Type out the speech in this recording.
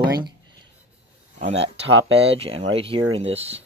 On that top edge and right here in this